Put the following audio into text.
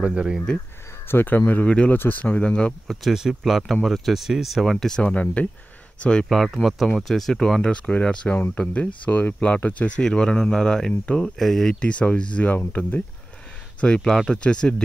జరిగింది. సో ఇక్కడ మీరు వీడియోలో చూసిన విధంగా వచ్చేసి ప్లాట్ నెంబర్ వచ్చేసి 77 అండి. సో ఈ ప్లాట్ మొత్తం వచ్చేసి 200 స్క్వేర్ యార్డ్స్గా ఉంటుంది. సో ఈ ప్లాట్ వచ్చేసి 22.5 ఇంటూ 80 సైజ్గా ఉంటుంది. సో ఈ ప్లాట్ వచ్చేసి.